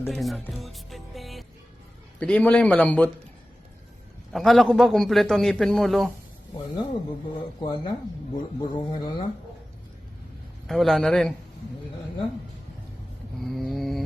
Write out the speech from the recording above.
Dalhin natin. Piliin mo lang yung malambot. Akala ko ba kumpleto ang ngipin mo, Lo? Wala, kuha na, burungan na. Ay, wala na rin. Wala na.